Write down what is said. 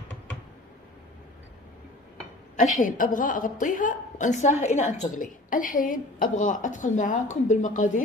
الحين أبغى أغطيها وأنساها إلى أن تغلي. الحين أبغى أدخل معاكم بالمقادير.